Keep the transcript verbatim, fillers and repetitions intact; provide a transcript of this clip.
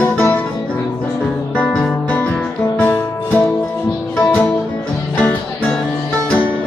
(no speech)